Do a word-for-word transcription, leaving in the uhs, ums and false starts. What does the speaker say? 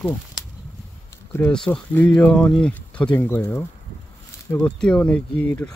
그래서 일 년이 더 된 거예요. 이거 떼어내기를.